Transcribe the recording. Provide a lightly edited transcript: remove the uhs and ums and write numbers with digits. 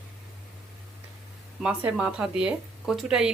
মাছের মাথা দিয়ে কচুটা।